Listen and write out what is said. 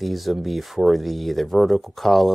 These will be for the vertical column.